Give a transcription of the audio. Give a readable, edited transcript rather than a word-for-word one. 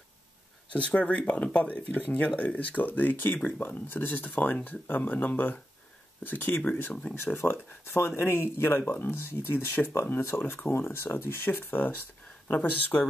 So the square root button above it, if you look in yellow, it's got the cube root button. So this is to find a number that's a cube root or something. So to find any yellow buttons, you do the shift button in the top left corner. So I do shift first, then I press the square